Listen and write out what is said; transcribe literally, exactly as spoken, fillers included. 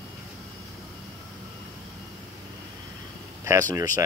Passenger side.